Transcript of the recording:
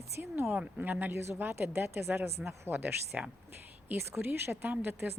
Цінно аналізувати, де ти зараз знаходишся. І скоріше там, де ти